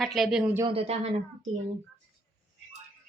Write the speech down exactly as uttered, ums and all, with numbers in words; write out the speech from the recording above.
એટલે બે હું જોઉં તો તાહાના ફૂટી અહીંયા.